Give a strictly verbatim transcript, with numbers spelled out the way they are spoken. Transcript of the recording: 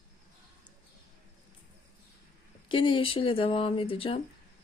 Gene yeşille devam edeceğim.